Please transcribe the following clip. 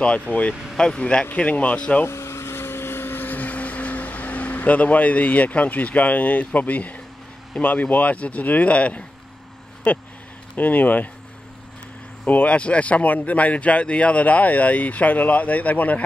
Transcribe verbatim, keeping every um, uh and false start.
For you, hopefully without killing myself. So the way the uh, country's going, it's probably, it might be wiser to do that. Anyway, well, as, as someone made a joke the other day, they showed a like they, they want to